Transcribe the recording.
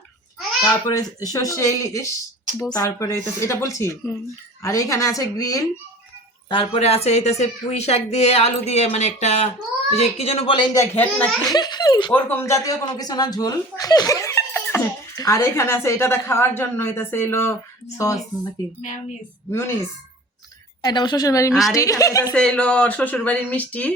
তারপরে সর্ষে ইলিশ, তারপরে এটা বলছি। আর এখানে আছে গ্রিল, তারপরে আছে এটা পুঁই শাক দিয়ে আলু দিয়ে, মানে একটা ওই যে কি যেন বলে ইন্ডিয়া ঘেট নাকি ওরকম জাতীয় কোনো কিছু না, ঝোল। আর এখানে আছে এটা খাওয়ার জন্য, এটা আছে এলো সস নাকি মিউনিস। এটা আমার শ্বশুর বাড়ির মিষ্টি। আর এখানে এটা আছে এলো শ্বশুর বাড়ির মিষ্টি।